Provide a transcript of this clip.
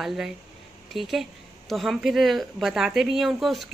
रहे हैं, ठीक है। तो हम फिर बताते भी हैं उनको। उसके।